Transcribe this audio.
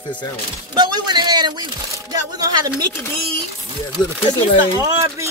Fish sandwich. But we went ahead and we're gonna have the Mickey D's. Yeah, look, the fish against the Arby's.